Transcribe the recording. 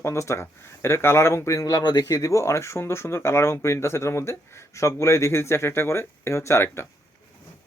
50 টাকা। এটা কালার এবং প্রিন্টগুলো আমরা দেখিয়ে দিব। অনেক সুন্দর সুন্দর কালার এবং প্রিন্ট আছে এটার মধ্যে, সবগুলাই দেখিয়ে দিচ্ছি একটা একটা করে। এ হচ্ছে আরেকটা।